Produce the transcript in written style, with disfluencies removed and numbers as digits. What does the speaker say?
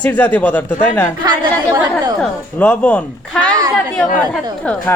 Acid জাতীয় পদার্থ, তাই না? ক্ষার জাতীয় পদার্থ। লবণ ক্ষার জাতীয় পদার্থ।